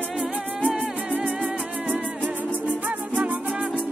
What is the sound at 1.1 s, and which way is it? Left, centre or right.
Music, right.